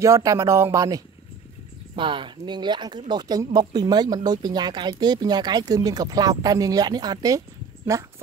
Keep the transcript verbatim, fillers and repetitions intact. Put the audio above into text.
យកតែម្ដងបាទនេះបាទនាងលាក់គឺដុះចេញបុកពីមែកមិនដូចបញ្ញាក្អែកទេបញ្ញាក្អែកគឺមានកំប្លោកតែនាងលាក់នេះអត់ទេណា។